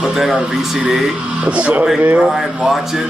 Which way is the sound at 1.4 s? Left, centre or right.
Right.